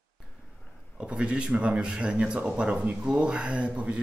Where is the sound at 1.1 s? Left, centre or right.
Centre.